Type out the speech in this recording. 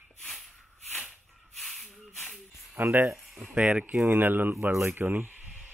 എന്റെ പേരയ്ക്ക് ഇതിനെല്ലാം വെള്ളം ഒഴിക്കുമോ നീ?